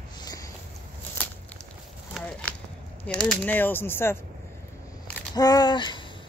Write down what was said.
Alright. Yeah, there's nails and stuff.